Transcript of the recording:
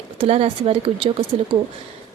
తులారాశి వారికి ఉద్యోగస్తులకు.